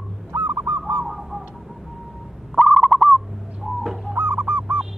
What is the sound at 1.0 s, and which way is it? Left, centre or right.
Bird, centre.